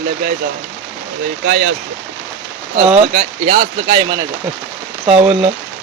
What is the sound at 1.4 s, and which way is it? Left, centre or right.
Speech, right.